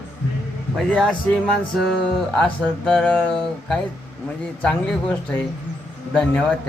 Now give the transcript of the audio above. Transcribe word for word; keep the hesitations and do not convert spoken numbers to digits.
म्हणजे अशी माणसं असेल तर काही म्हणजे चांगली गोष्ट आहे. धन्यवाद.